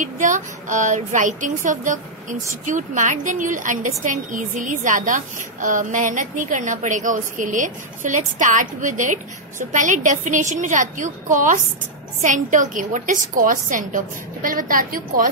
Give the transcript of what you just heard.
The writings of the Institute MAT, then you'll understand easily. ज़्यादा मेहनत नहीं करना पड़ेगा उसके लिए। So let's start with it. So पहले डेफिनेशन में जाती हूँ कॉस्ट सेंटर के। What is cost center? तो पहले बताती हूँ।